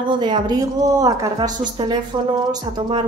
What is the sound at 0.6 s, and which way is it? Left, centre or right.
Speech, right.